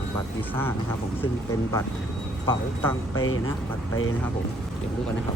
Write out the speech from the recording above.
บัตรวีซ่านะครับผมซึ่งเป็นบัตรเป๋าตังเปนะบัตรเปนะครับผมเดี๋ยวมาดูกันนะครับ